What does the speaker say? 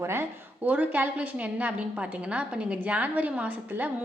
போகிறேன். ஒரு கேல்குலேஷன் என்ன அப்படின்னு பார்த்தீங்கன்னா, இப்போ நீங்கள் ஜான்வரி மாதத்தில்